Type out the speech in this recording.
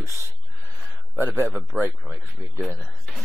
We had a bit of a break from it because we've been doing